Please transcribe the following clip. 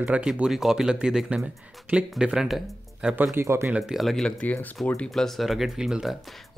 Ultra की पूरी copy लगती है देखने में। क्लिक डिफरेंट है, एप्पल की कॉपी नहीं लगती, अलग ही लगती है। Sporty plus rugged feel मिलता है।